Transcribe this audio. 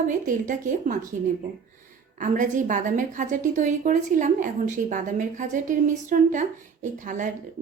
তেলটাকে মাখিয়ে নেব। আমরা যেই বাদামের খাজাটি তৈরি করেছিলাম, এখন সেই বাদামের খাজাটির মিশ্রণটা এই থালার